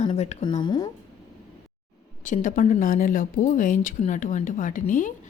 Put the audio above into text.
నానబెట్టుకుందాము. చింతపండు నానేలోపు వేయించుకున్నటువంటి వాటిని.